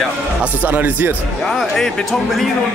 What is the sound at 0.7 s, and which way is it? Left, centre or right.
Speech, right.